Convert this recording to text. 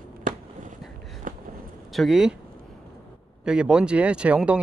저기 여기 먼지에 제 엉덩이.